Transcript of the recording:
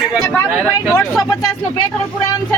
બાબુભાઈ, 150 નું પેટ્રોલ પુરાવાનું છે.